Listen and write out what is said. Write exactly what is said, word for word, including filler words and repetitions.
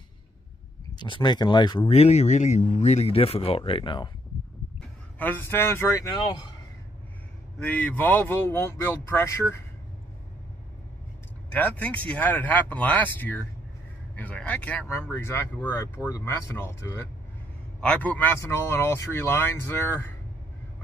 It's making life really, really, really difficult right now. As it stands right now, the Volvo won't build pressure. Dad thinks he had it happen last year. He's like, I can't remember exactly where I poured the methanol to it. I put methanol in all three lines there.